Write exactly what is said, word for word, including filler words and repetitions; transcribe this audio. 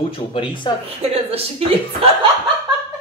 Učil brisat. Ker je za Švico.